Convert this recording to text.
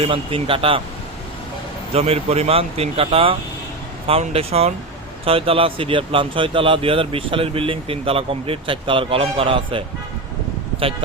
পরিমাণ 3 কাঠা, জমির পরিমাণ 3 কাঠা, ফাউন্ডেশন 6তলা, সিডিআর প্ল্যান 6তলা, 2020 সালের বিল্ডিং, 3তলা কমপ্লিট, 4তলার কলম করা আছে। 4।